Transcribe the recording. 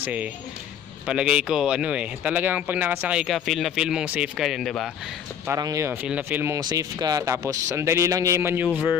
Kasi palagay ko ano eh, talagang pag nakasakay ka, feel na feel mong safe ka yun, 'di ba? Parang yun, feel na feel mong safe ka, tapos ang dali lang niya i-maneuver.